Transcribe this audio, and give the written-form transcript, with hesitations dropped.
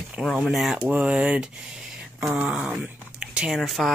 Roman Atwood, Tanner Fox.